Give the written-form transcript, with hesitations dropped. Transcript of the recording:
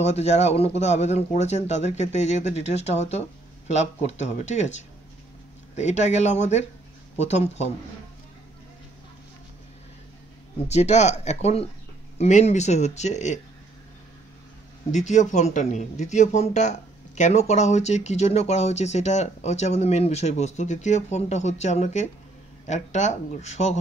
হয়তো যারা অন্য কোথাও আবেদন করেছেন তাদের ক্ষেত্রে এই জায়গাতে ডিটেলসটা হয়তো ফিল আপ করতে হবে, ঠিক আছে। তো এটা গেল আমাদের প্রথম ফর্ম। যেটা এখন মেন বিষয় হচ্ছে দ্বিতীয় ফর্মটা নিয়ে। দ্বিতীয় ফর্মটা কেন করা হয়েছে, কী জন্য করা হয়েছে, সেটা হচ্ছে আমাদের মেন বিষয়বস্তু। দ্বিতীয় ফর্মটা হচ্ছে আপনাকে একটা।